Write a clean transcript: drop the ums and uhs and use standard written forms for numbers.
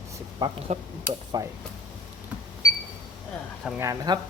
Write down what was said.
เสียบปลั๊กนะครับ เปิดไฟ ทำงานนะครับ